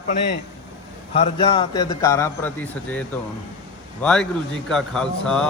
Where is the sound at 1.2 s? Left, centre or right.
Centre.